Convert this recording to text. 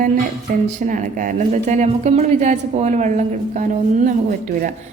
തന്നെ ടെൻഷനാണ്. കാരണം എന്താ വെച്ചാൽ നമ്മൾ വിചാരിച്ച പോലെ വെള്ളം എടുക്കാനോ ഒന്നും നമുക്ക് പറ്റില്ല.